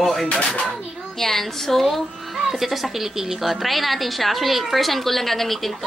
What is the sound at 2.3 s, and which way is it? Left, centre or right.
A woman's voice, centre.